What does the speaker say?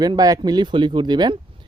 বা 1 মিলি ফলিকুর দিবেন।